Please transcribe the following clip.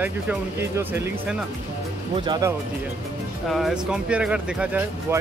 क्योंकि उनकी जो सेलिंग्स है ना वो ज़्यादा होती है। एज कम्पेयर अगर देखा जाए।